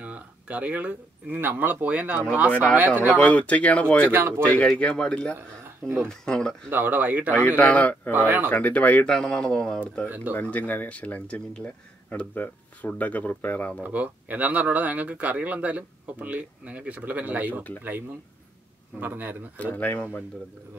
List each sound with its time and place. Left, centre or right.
0.0 s speech: right
3.2 s speech: left
4.0 s a man's voice: right
4.4 s speech: left
6.7 s a man's voice: right
7.5 s speech: left
8.1 s a man's voice: right
8.5 s speech: left
9.0 s speech: centre
10.0 s speech: right
10.4 s speech: left
13.8 s speech: right
18.9 s a man's voice: right
19.6 s speech: left